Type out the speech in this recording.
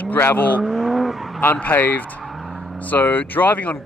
Gravel, unpaved. So driving on